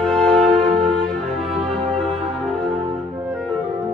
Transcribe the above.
(no speech)